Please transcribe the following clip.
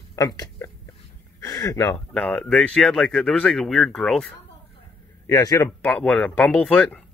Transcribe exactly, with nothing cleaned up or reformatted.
I'm no, no. They she had like there was like a weird growth. Yeah, she had a what a bumblefoot.